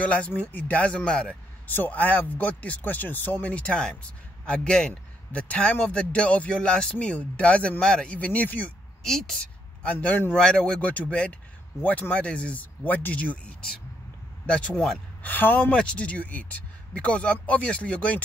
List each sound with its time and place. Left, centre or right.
0.0 s speech: centre
1.7 s a man's voice: left
9.0 s a man's voice: centre
9.8 s speech: left
10.3 s a man's voice: centre
15.2 s speech: left
15.7 s speech: centre